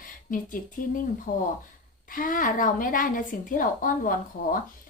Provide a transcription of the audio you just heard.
มีจิตที่นิ่งพอ ถ้าเราไม่ได้ในสิ่งที่เราอ้อนวอนขอ